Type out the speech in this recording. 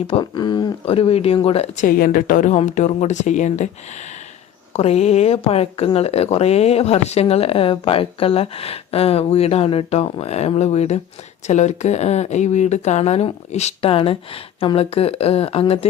ഇപ്പം ഒരു വീഡിയോയും കൂടെ ചെയ്യണ്ട കേട്ടോ, ഒരു ഹോം ടൂറും കൂടെ ചെയ്യണ്ട്. കുറേ പഴക്കങ്ങൾ, കുറേ വർഷങ്ങൾ പഴക്കമുള്ള വീടാണ് കേട്ടോ നമ്മളെ വീട്. ചിലവർക്ക് ഈ വീട് കാണാനും ഇഷ്ടമാണ്. നമ്മൾക്ക് അങ്ങനത്തെ.